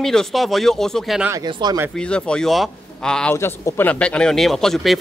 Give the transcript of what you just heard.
Me to store for you also can. I can store in my freezer for you all. I'll just open a bag under your name. Of course, you pay.